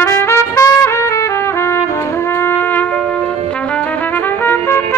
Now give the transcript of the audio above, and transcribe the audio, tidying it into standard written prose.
(no speech)